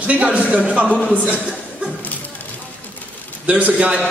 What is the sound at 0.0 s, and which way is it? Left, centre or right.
Speech, right.